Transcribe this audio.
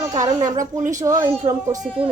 কারণে আমরা পুলিশও ইনফর্ম করছি।